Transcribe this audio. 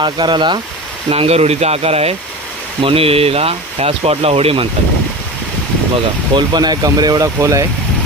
आकाराला नांगर होडीचा आकार आहे, म्हणून हिला ह्या स्पॉटला होडी म्हणतात. बघा, खोल पण आहे, कमरे एवढा खोल आहे.